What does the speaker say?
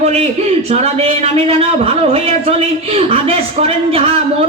বলি, সারাদিন আমি যেন ভালো হইয়া চলি, আদেশ করেন যাহা মোর।